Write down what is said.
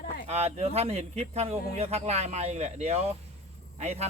เดี๋ยวท่านเห็นคลิปท่านก็คงจะทักไลน์มาเองแหละ เดี๋ยว ไอ้ท่าน